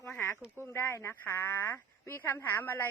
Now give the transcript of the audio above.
มาหาครูกุ้งได้นะคะ มีคำถามอะไร